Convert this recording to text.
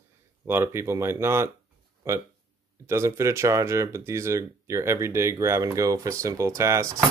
A lot of people might not, but it doesn't fit a charger, but these are your everyday grab and go for simple tasks.